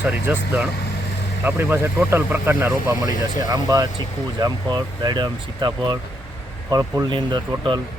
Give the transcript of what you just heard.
Sorry, Jasdan. આપણી પાસે total પ્રકારના રોપા મળી જશે. આંબા, ચીકુ, જામફળ, દાડમ, સીતાફળ, ફળ ફૂલની અંદર ટોટલ.